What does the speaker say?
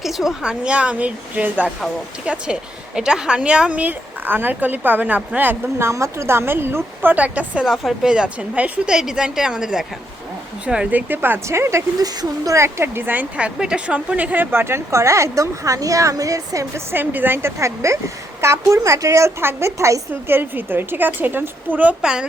কিছু হানিয়া আমির ড্রেস দেখাবো, ঠিক আছে? এটা হানিয়া আমির আনারকলি পাবেন আপনারা একদম নামমাত্র দামে, লুটপাট একটা সেল অফার পেয়ে যাচ্ছেন। ভাই, শুধু এই ডিজাইনটাই আমাদের দেখান। স্যার, দেখতে পাচ্ছেন এটা কিন্তু সুন্দর একটা ডিজাইন থাকবে। এটা সম্পূর্ণ এখানে বাটন করা, একদম হানিয়া আমিরের same to same ডিজাইনটা থাকবে। কাপড় ম্যাটেরিয়াল থাকবে থাই সিল্কের ভিতরে, ঠিক আছে? এটা পুরো প্যানেল।